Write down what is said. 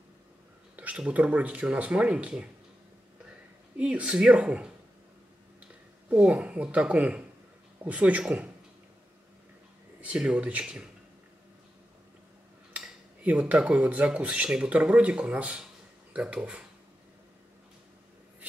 Потому что бутербродики у нас маленькие. И сверху по вот такому кусочку селедочки. И вот такой вот закусочный бутербродик у нас готов.